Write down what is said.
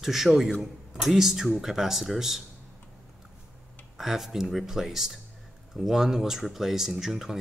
To show you, these two capacitors have been replaced. One was replaced in June